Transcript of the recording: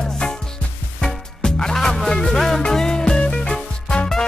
And I'm a trembling.